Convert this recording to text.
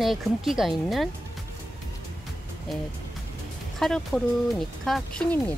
금기가 있는 카르포르니카 퀸입니다.